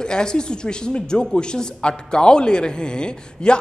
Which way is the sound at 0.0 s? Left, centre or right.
Centre.